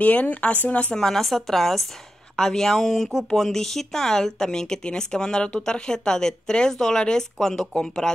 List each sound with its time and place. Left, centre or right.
0.0 s speech: left
0.9 s a woman's voice: centre